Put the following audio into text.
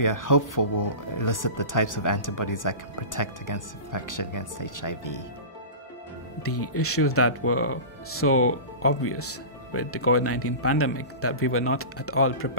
We are hopeful will elicit the types of antibodies that can protect against infection against HIV. The issues that were so obvious with the COVID-19 pandemic that we were not at all prepared.